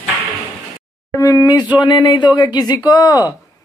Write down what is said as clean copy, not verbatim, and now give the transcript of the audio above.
मिम्मी सोने नहीं दोगे किसी को?